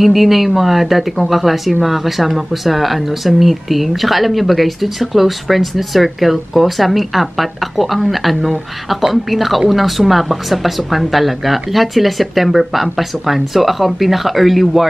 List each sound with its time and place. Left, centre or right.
0.0 s speech: centre